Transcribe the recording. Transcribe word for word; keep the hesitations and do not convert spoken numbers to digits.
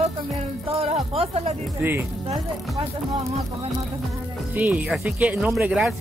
Comieron todos los apóstoles, dicen. Sí. Entonces, ¿cuántos no vamos a comer nosotros? Sí, así que, nombre, gracias.